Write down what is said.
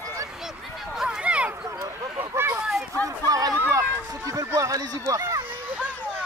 Ceux qui veulent boire, allez boire. Ceux qui veulent boire, allez-y boire.